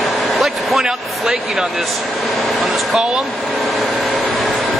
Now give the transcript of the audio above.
I'd like to point out the flaking on this column.